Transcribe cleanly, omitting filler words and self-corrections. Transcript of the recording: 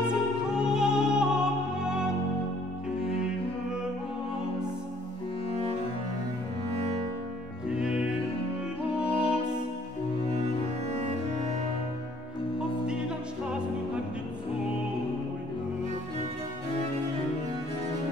Zu kommen. Gehe aus, gehe aus, auf die Landstraßen und an die Zäune.